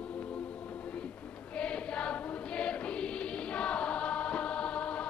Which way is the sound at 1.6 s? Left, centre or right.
Left.